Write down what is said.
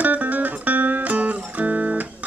(no speech)